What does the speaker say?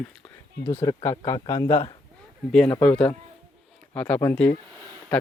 दुसरं कांदा बियाणं पाहिजे होता. आता आपण ते.